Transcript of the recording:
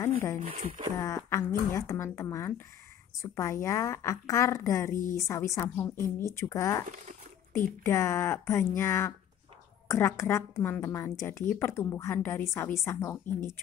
Dan juga angin ya teman-teman, supaya akar dari sawi samhong ini juga tidak banyak gerak-gerak teman-teman. Jadi pertumbuhan dari sawi samhong ini